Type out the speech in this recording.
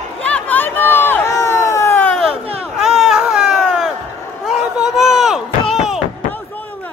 Ja, Volvo! Volvo! So! Genau so, Junge!